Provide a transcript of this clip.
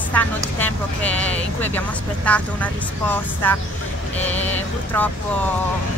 Quest'anno di tempo in cui abbiamo aspettato una risposta, purtroppo.